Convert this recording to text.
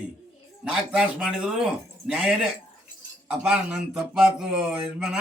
4 ತಾಸು ಮಾಡಿದ್ರು ನ್ಯಾಯನೇ. ಅಪ್ಪ, ನನ್ನ ತಪ್ಪಾತು ಯಜಮಾನ.